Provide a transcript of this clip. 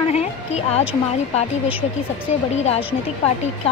है कि आज हमारी पार्टी विश्व की सबसे बड़ी राजनीतिक पार्टी का।